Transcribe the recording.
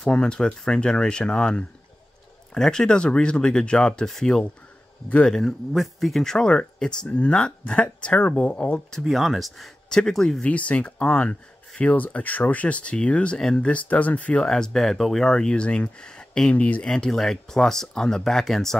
Performance with frame generation on, it actually does a reasonably good job to feel good. And with the controller, it's not that terrible, all to be honest. Typically, VSync on feels atrocious to use, and this doesn't feel as bad, but we are using AMD's Antilag Plus on the back end side.